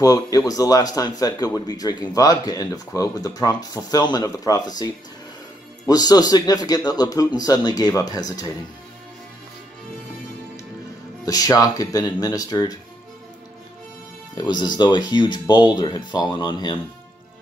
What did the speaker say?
Quote, "It was the last time Fedka would be drinking vodka, end of quote, with the prompt fulfillment of the prophecy, was so significant that Laputin suddenly gave up hesitating. The shock had been administered. It was as though a huge boulder had fallen on him.